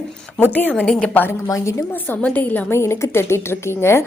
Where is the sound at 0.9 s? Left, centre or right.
Centre.